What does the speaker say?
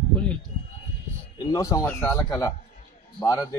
ఎన్నో సంవత్సరాల కల భారతదేశ.